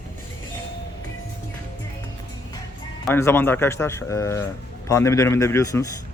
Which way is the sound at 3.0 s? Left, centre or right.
Centre.